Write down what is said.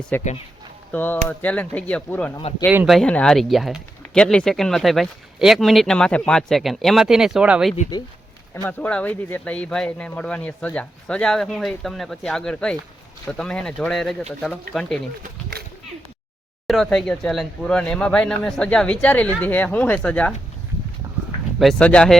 Second. તો challenge થઈ ગયો પૂરો ને અમારે કેવિનભાઈ છે ને હારી ગયા છે. કેટલી સેકન્ડમાં થઈ ભાઈ? 1 મિનિટને માથે 5 સેકન્ડ. એમાંથી ને સોડા વધી હતી, એમાં સોડા વધી હતી એટલે એ ભાઈને મળવાની છે સજા. સજા હવે શું હોય તમને પછી આગળ કહી, તો તમે એને જોડે રહેજો. તો ચલો કન્ટિન્યુ. પૂરો થઈ ગયો ચેલેન્જ પૂરો ને એમાં ભાઈને અમે સજા વિચારી લીધી છે. શું હે સજા ભાઈ? સજા હે.